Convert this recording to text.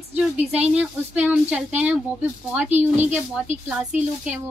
जो डिज़ाइन है उस पर हम चलते हैं, वो भी बहुत ही यूनिक है, बहुत ही क्लासी लुक है वो।